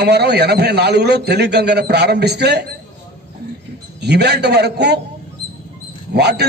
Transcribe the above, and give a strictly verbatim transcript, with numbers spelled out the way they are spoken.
రామారావు ఎనభై నాలుగులో తెలుగు గంగను ప్రారంభిస్తే ఈవేళ వరకు వాటి.